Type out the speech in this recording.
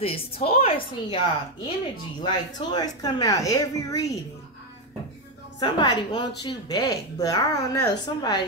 This Taurus in y'all energy. Like, Taurus come out every reading. Somebody wants you back, but I don't know. Somebody